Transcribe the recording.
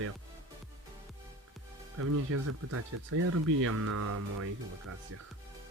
Pewnie się zapytacie, co ja robiłem na moich wakacjach.